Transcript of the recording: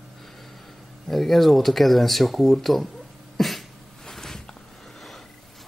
Ez volt a kedvenc joghurtom.